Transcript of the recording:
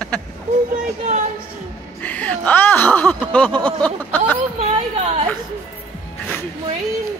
Oh my gosh. Oh! Oh my gosh. Maureen.